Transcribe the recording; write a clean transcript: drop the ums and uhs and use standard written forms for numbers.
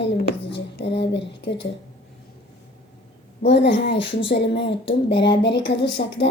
Hızlıca. Beraber kötü. Bu arada şunu söylemeyi unuttum. Berabere kalırsak da.